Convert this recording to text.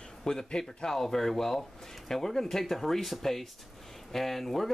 with a paper towel very well. And we're going to take the harissa paste and we're going